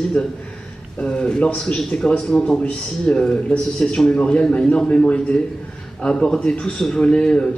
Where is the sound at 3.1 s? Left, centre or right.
Left.